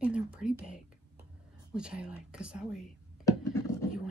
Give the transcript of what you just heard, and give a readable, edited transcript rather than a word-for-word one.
And they're pretty big, which I like because that way you want.